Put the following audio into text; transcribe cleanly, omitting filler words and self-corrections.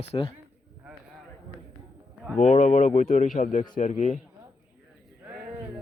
আছে বড় বড় গৈতরি সাপ দেখছি আর কি।